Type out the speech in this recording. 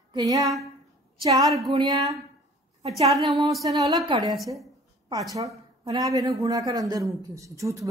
કે અહીંયા 4 ગુણ્યા આ 4 નવમાંશ એને અલગ કાઢ્યા છે પાછળ અને આ બેનો ગુણાકાર અંદર મૂક્યો છે જૂથ.